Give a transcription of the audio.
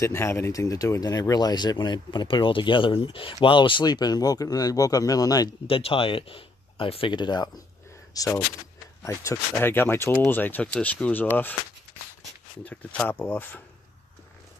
Didn't have anything to do. And then I realized it when I put it all together, and while I was sleeping and I woke up in the middle of the night, dead tired, I figured it out. So I had got my tools, I took the screws off and took the top off.